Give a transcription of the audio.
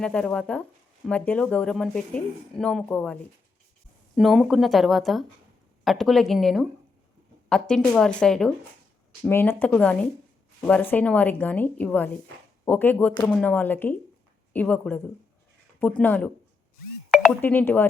తర్వాత మధ్యలో గౌరమ్మను పెట్టి నోముకోవాలి. నోముకున్న తర్వాత అటుకుల గిన్నెను అత్తింటి వారి సైడు మేనత్తకు కానీ వరసైన వారికి కానీ ఇవ్వాలి. ఒకే గోత్రం ఉన్న వాళ్ళకి ఇవ్వకూడదు. పుట్నాలు పుట్టినింటి వారి.